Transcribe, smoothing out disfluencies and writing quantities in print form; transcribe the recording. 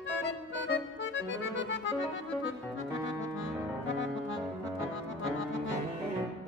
(no speech)